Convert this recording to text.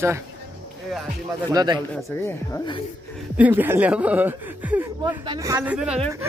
ल दाइ। तिमी फाल्ने अब। म त फाल्नु।